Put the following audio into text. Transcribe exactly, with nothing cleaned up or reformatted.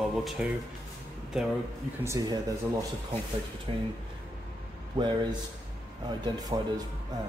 World War Two. There are, you can see here there's a lot of conflict between where is identified as uh,